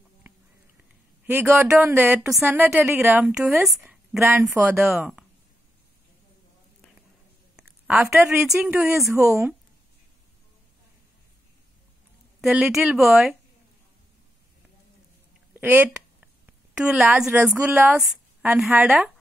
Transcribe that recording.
He got down there to send a telegram to his grandfather. After reaching to his home, the little boy ate two large rasgullas and had a